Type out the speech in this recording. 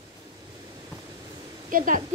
Get that.